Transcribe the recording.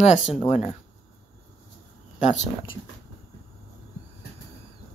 Unless in the winter. Not so much.